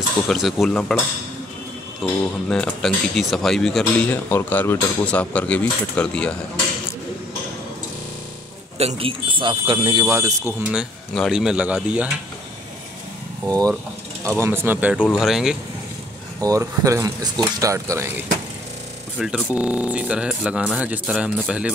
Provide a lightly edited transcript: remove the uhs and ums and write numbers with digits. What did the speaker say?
इसको फिर से खोलना पड़ा। तो हमने अब टंकी की सफाई भी कर ली है और कार्बोरेटर को साफ़ करके भी फिट कर दिया है। टंकी साफ़ करने के बाद इसको हमने गाड़ी में लगा दिया है और अब हम इसमें पेट्रोल भरेंगे और फिर हम इसको स्टार्ट करेंगे। फिल्टर को उसी तरह लगाना है जिस तरह हमने पहले।